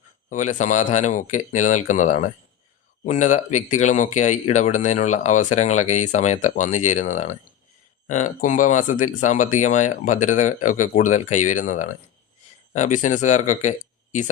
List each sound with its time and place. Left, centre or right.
0.3 s speech: left